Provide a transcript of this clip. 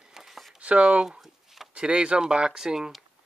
So today's unboxing.